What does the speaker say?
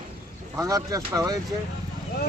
ভাঙার চেষ্টা হয়েছে।